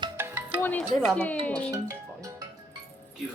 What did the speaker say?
Phone আরে বাবা, কি এসছে। অশান্তি করে।